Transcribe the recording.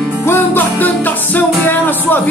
Quando a tentação vier na sua vida,